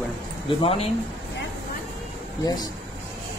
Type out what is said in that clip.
Good morning. Yes.